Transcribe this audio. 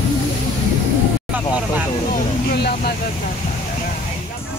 უფრო ლამაზად ნახავ რა. აი.